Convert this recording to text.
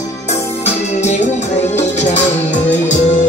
Nếu hay chăng người ơi.